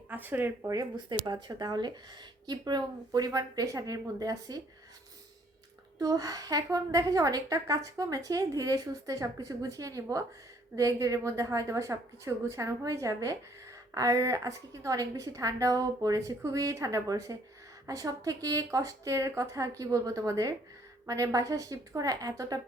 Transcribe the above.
আছরের পরে, বুঝতেই পারছো তাহলে কি পরিমাণ প্রেশারের মধ্যে আছি। তো এখন দেখা যায় অনেকটা কাজ কমেছে, ধীরে সুস্থে সব কিছু গুছিয়ে নিব। দু একদিনের মধ্যে হয়তো বা সব কিছু গুছানো হয়ে যাবে। আর আজকে কিন্তু অনেক বেশি ঠান্ডাও পড়েছে, খুবই ঠান্ডা পড়েছে। আর সব থেকে কষ্টের কথা কি বলবো তোমাদের, মানে বাসা শিফট করা এতটা